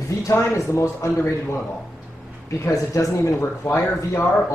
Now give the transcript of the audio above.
VTime is the most underrated one of all because it doesn't even require VR.